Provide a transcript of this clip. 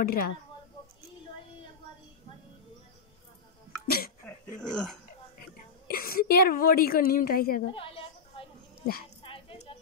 यार बडीको निम्त आइसक्यो।